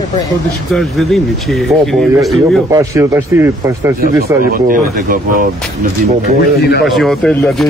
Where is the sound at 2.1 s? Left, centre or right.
Centre.